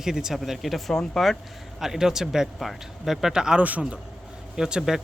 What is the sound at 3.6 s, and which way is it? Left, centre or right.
Speech, right.